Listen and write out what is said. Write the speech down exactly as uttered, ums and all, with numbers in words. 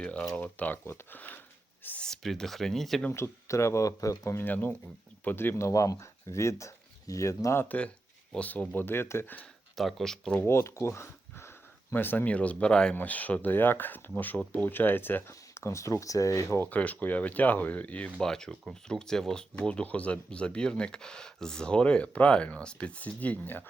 А отак от. З предохранителем тут треба п- поміняти. Ну, потрібно вам від'єднати, освободити також проводку. Ми самі розбираємось, що до як, тому що от виходить конструкція, його кришку я витягую і бачу, конструкція воз- воздухозабірник згори, правильно, з-під сидіння.